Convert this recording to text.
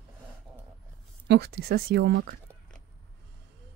Ух ты, со съемок.